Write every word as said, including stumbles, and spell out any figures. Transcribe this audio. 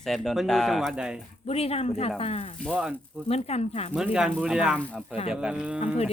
แซนโดน เพิ่นอยู่ ตา จังหวัดใด บุรีรัมย์ค่ะตา บ่อัน เหมือนกันค่ะ เหมือนกันบุรีรัมย์ อำเภอเดียวกัน อำเภอ